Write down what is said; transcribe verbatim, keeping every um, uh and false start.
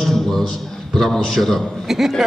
Was, but I'm gonna shut up.